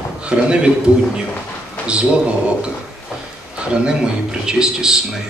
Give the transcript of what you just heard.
Храни від буднів, злого ока, храни мої пречисті сни.